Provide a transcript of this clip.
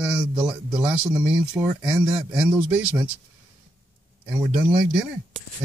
the last on the main floor and those basements, and we're done like dinner.